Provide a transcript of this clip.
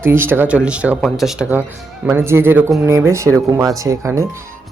30 টাকা, 40 টাকা, 50 টাকা, মানে যে যেরকম নেবে সেরকম আছে এখানে।